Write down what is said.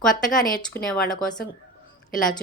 కొత్తగా నేర్చుకునే వాళ్ళ కోసం ఇలా.